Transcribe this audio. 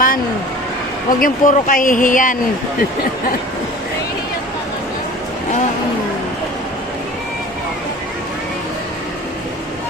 Huwag yung puro kahihiyan. Oo.